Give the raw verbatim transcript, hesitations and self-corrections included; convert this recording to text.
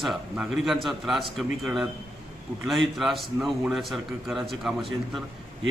नागरिकांचा त्रास कमी करण्यात, कुठलाही त्रास न होण्यासारखं करायचं काम असेल तर. हे.